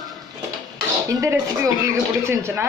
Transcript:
இந்த ரெசிபி உங்களுக்கு பிடிச்சிருந்துச்சுன்னா